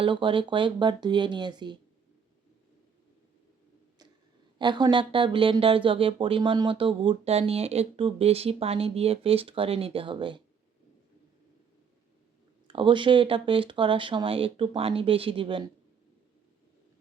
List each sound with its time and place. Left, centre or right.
0.0 s speech: centre
4.5 s speech: centre
12.6 s speech: centre